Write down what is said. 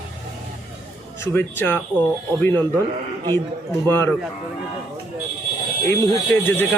শুভেচ্ছা ও অভিনন্দন, ঈদ মুবারক। এই মুহূর্তে যে যেখান